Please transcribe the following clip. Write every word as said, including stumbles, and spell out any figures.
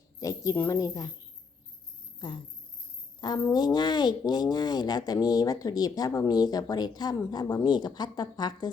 ได้กินมื้อนี้ค่ะ ค่ะ ทำง่ายๆง่ายๆ แล้วแต่มีวัตถุดิบถ้าบ่มีก็บ่ได้ทำถ้าบ่มีก็ผัดแต่ผัก